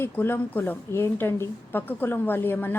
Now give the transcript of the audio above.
కులం కులం ఏంటండి? పక్క కులం వాళ్ళు ఏమన్నా